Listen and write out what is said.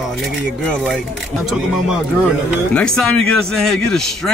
Oh, nigga, your girl like. I'm talking about my girl, nigga. Next time you get us in here, get a string.